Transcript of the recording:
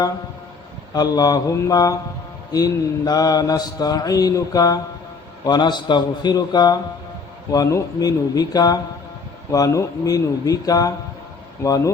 আল্লাহুম্মা ইন্না নাস্তাঈনুকা ওয়া নাস্তাগফিরুকা ওয়া নু'মিনু বিকা ওয়া নু'মিনু বিকা। ওয়া।